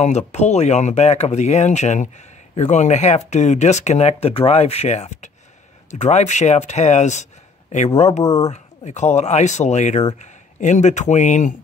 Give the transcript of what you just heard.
On the pulley on the back of the engine, you're going to have to disconnect the drive shaft. The drive shaft has a rubber, they call it isolator, in between.